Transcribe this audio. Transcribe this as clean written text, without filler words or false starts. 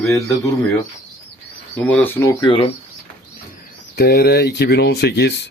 Elde durmuyor. Numarasını okuyorum. TR 2018.